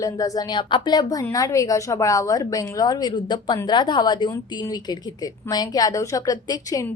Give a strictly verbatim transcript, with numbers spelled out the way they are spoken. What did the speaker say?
फलंदाजाने आपल्या भन्नाट वेगाच्या बळावर बेंगलोरविरुद्ध पंधरा धावा देऊन तीन विकेट घेतले. मयंक यादवच्या प्रत्येक चेंडू.